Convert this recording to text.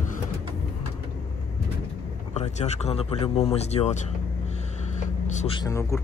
Протяжку надо по-любому сделать. Слушайте, ну гур.